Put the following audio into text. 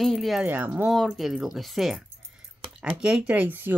De amor, que de lo que sea. Aquí hay traición.